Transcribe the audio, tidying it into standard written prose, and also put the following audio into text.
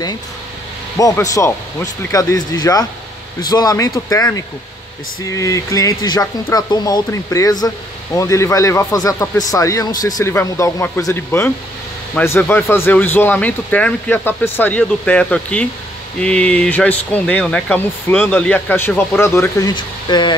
Dentro. Bom, pessoal, vou explicar desde já. O isolamento térmico, esse cliente já contratou uma outra empresa onde ele vai levar fazer a tapeçaria. Não sei se ele vai mudar alguma coisa de banco, mas ele vai fazer o isolamento térmico e a tapeçaria do teto aqui e já escondendo, né, camuflando ali a caixa evaporadora que a gente